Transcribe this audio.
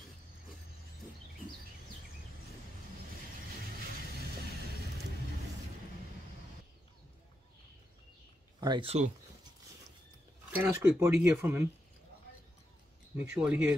Alright, so kind of scrape all the hair from him. Make sure all the hair